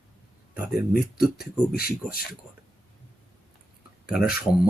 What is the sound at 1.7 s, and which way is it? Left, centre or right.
Speech, left.